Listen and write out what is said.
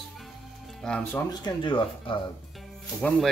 So I'm just going to do a one